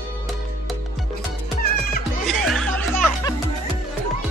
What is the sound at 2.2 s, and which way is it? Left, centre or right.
Music, centre.